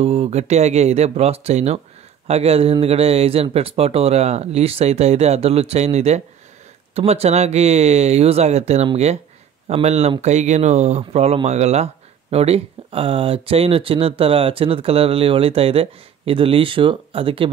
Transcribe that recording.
ಗಟ್ಟಿಯಾಗೇ ಇದೆ, brass chain. ಹಾಗೆ ಅದ್ರ ಹಿಂದ್ಗಡೆ Asian pet spot ಅವರ ಲೀಶ್ ಸಹಿತ ಇದೆ, ಅದರಲ್ಲೂ ಚೈನ್ ಇದೆ. ತುಂಬ ಚೆನ್ನಾಗಿ ಯೂಸ್ ಆಗುತ್ತೆ ನಮಗೆ. ಆಮೇಲೆ ನಮ್ಮ ಕೈಗೇನು ಪ್ರಾಬ್ಲಮ್ ಆಗಲ್ಲ. ನೋಡಿ, ಚೈನು ಚಿನ್ನದ ಥರ, ಚಿನ್ನದ ಕಲರಲ್ಲಿ ಹೊಳಿತಾ ಇದೆ. ಇದು ಲೀಶು, ಅದಕ್ಕೆ.